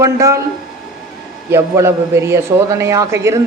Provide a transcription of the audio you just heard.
கொண்டால் எவ்வளவு பெரிய சோதனையாக.